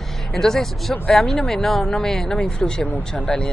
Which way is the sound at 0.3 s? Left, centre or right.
Centre.